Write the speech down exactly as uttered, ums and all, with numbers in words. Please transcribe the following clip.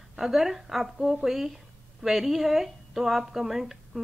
अगर आपको कोई क्वेरी है तो आप कमेंट।